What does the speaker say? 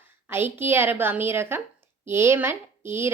ஐக்கிய அரபு அமீரகம், ஏமன்,